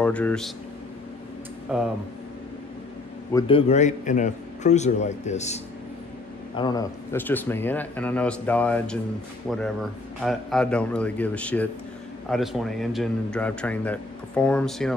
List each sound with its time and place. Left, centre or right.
0.0 s speech: centre
1.7 s speech: centre
3.3 s a man's voice: left
6.5 s speech: centre